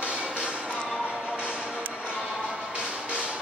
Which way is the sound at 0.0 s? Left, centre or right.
Right.